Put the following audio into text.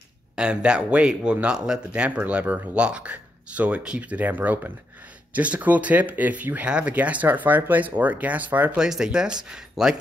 And that weight will not let the damper lever lock, so it keeps the damper open. Just a cool tip, if you have a gas start fireplace or a gas fireplace that you like.